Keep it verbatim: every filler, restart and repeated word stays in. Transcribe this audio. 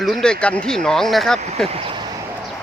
ลุ้นด้วยกันที่หนองนะครับ